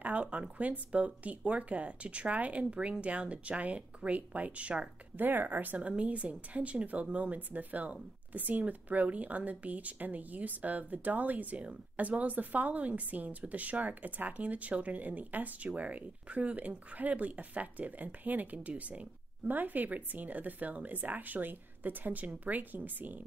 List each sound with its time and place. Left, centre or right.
0.0 s speech: right
5.1 s speech: right
5.8 s speech: right